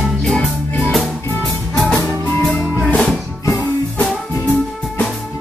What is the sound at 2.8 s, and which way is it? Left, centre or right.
Music, centre.